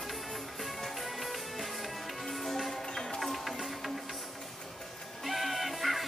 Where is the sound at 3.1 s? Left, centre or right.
Centre.